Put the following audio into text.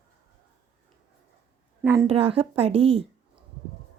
நன்றாக படி.